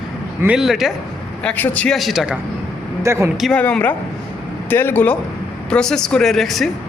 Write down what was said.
মিল রেটে 186 টাকা। দেখুন কিভাবে আমরা তেলগুলো প্রসেস করে রেখেছি।